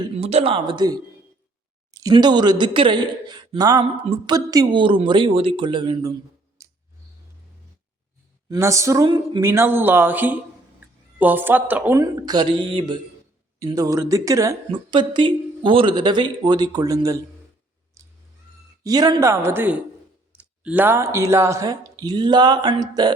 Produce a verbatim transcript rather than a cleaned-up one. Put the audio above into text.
முதலாவது, இந்த ஒரு திக்கரை நாம் முப்பத்தி ஓரு முறை ஓதிக்கொள்ள வேண்டும். நஸ்ரும் மினல்லாஹி வஃபத்உன் கரீப். இந்த ஒரு திக்கரை முப்பத்தி ஓரு தடவை ஓதிக்கொள்ளுங்கள். இரண்டாவது, லா இலாஹ இல்லா அன்த.